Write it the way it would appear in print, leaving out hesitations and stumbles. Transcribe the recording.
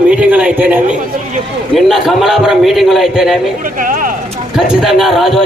మీటింగులు అయితేనేమి, నిన్న కమలాపురం మీటింగులు అయితేనేమి, ఖచ్చితంగా రాజు.